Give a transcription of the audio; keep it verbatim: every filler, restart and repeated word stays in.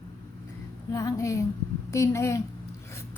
ล้างเอง กินเอง